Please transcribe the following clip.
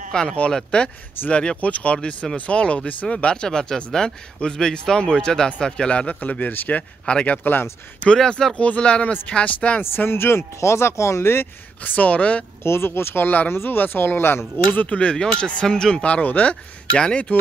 Tuqqan holatda sizlarga qo'chqor deysizmi, soliq deysizmi, barchasidan O'zbekiston bo'yicha dastavkalarni qilib berishga harakat qilamiz. Ko'ryapsizlar, qo'zilarimiz kashtan, simjun, toza qonli hisori qo'zi qo'chqorlarimiz va soliqlarimiz o'zi tulaydigan o'sha simjun paroda, ya'ni.